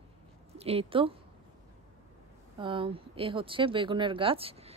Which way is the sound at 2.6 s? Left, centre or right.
Centre.